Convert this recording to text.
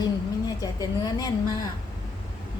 ไม่แน่ใจแต่เนื้อแน่นมาก